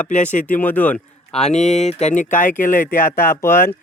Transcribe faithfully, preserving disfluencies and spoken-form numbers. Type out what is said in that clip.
आपल्या शेतीमधून आणि त्यांनी काय केलं आहे ते आता आपण.